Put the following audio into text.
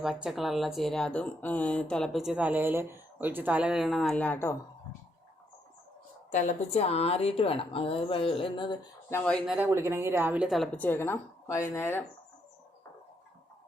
പച്ച കളറുള്ള ചീര, അതും തിളപ്പിച്ച് തലയിൽ ഒഴിച്ച് തല കഴുകണ നല്ല കേട്ടോ. തിളപ്പിച്ച് ആറിയിട്ട് വേണം. അതായത് വെള്ളം ഇന്ന് ഞാൻ വൈകുന്നേരം കുളിക്കണമെങ്കിൽ രാവിലെ തിളപ്പിച്ച് വെക്കണം. വൈകുന്നേരം.